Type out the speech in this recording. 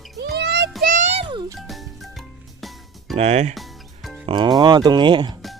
นี่ไงเจม ไหน อ๋อ ตรงนี้